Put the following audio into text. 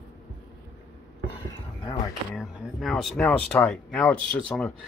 Now I can. Now it's tight. Now it sits on the.